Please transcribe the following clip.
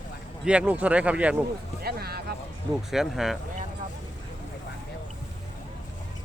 แยกลูกเท่าไหรครับ แยกลูก 150,000ครับ ลูก150,000 แม่นครับ.